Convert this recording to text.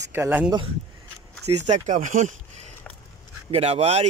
Escalando. Sí está cabrón grabar.